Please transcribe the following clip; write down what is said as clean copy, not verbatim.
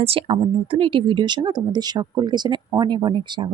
আমার নতুন একটি ভিডিওর সঙ্গে তোমাদের সকলকে জানাই অনেক অনেক স্বাগত।